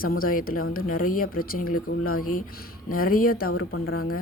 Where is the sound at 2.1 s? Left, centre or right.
Left.